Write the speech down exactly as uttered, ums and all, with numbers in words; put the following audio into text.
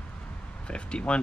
fifty-one.